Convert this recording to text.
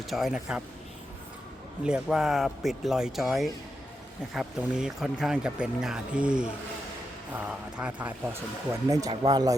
จอยนะครับ เรียกว่าปิดรอยจอย นะครับ ตรงนี้ค่อนข้างจะเป็นงานที่ ท้าทายพอสมควร เนื่องจากว่ารอย